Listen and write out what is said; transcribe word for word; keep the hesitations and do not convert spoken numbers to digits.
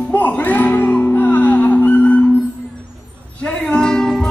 Morrendo! Cheirando.